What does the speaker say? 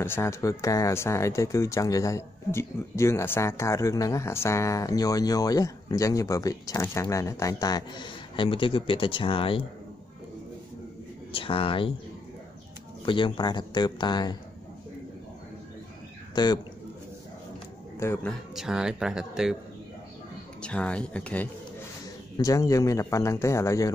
ឧស្សាហ៍ធ្វើការឧស្សាហ៍អីទេគឺចង់និយាយថាយើងឧស្សាហ៍កើតរឿងហ្នឹងឧស្សាហ៍ញយញយអញ្ចឹងយើងប្រើពាក្យឆាងឆាងដែរណាតែងតែហើយមួយទៀតគឺពាក្យថាឆាយឆាយព្រោះយើងប្រែថាទៅតែទៅទៅណាឆាយប្រែថាទៅឆាយ។ OK អញ្ចឹងយើងមានតែប៉ុណ្្នឹងទេឥឡូវយើង។